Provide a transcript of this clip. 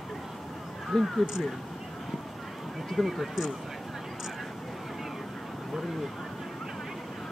連携プレー。どっちでも取って。